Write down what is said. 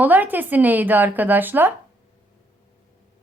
Molaritesi neydi arkadaşlar?